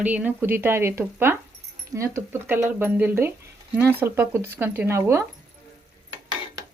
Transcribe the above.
ನೋಡಿ, ಇನ್ನೂ ಕುದೀತಾ ಇದೆ ತುಪ್ಪ. ಇನ್ನೂ ತುಪ್ಪದ ಕಲರ್ ಬಂದಿಲ್ಲರಿ, ಇನ್ನೂ ಸ್ವಲ್ಪ ಕುದಿಸ್ಕೊಂತೀವಿ ನಾವು.